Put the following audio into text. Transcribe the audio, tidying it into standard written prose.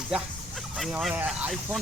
যা, আমি আমার আইফোন।